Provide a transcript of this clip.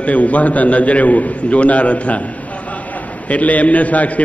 ઊભા હતા, નજરે જોનાર હતા, એટલે એમને સાક્ષી.